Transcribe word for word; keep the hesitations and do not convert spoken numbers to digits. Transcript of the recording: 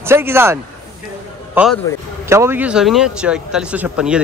सही किसान, बहुत बढ़िया। क्या भाव की सोयाबीन है? इकतालीस सौ छप्पन। ये।